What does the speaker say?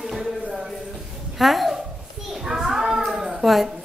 Ha? What?